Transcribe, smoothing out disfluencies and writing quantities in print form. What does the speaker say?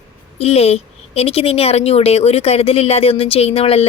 ഇല്ലേ? എനിക്ക് നിന്നെ അറിഞ്ഞൂടെ? ഒരു കരുതലില്ലാതെ ഒന്നും ചെയ്യുന്നവളല്ല.